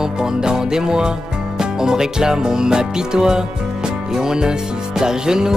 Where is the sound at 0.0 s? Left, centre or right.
Centre.